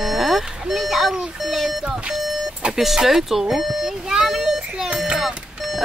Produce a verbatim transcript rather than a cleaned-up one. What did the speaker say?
Heb je ook niet sleutel? Heb je sleutel? Ja, maar niet sleutel.